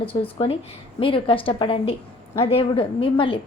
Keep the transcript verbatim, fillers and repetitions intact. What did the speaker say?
చూసుకొని మీరు కష్టపడండి. ఆ దేవుడు మిమ్మల్ని.